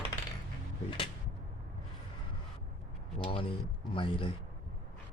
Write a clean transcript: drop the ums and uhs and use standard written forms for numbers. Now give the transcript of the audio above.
เฮ้ย ล้อนี้ใหม่เลย